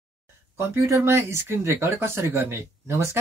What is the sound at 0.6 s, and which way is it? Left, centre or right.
Speech, right.